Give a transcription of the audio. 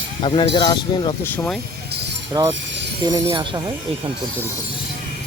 আপনারা যারা আসবেন রথের সময়, রথ টেনে নিয়ে আসা হয় এইখান পর্যন্ত।